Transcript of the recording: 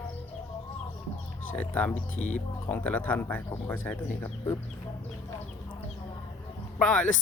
ใช้ตามวิธีของแต่ละท่านไป ผมก็ใช้ตัวนี้ครับปึ๊บ ไป let's.